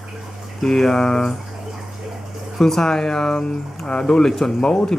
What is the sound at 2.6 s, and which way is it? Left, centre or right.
Speech, centre.